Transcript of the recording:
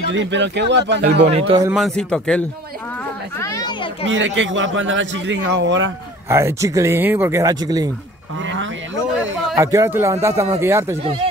Chiclín, pero qué guapa anda. El bonito es el mancito aquel. Mire qué guapa anda la Chiclín ahora. Ay, Chiclín, ¿por qué era Chiclín? ¿A qué hora te levantaste a maquillarte, Chiclín?